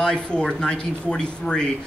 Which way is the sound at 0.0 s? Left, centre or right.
Centre.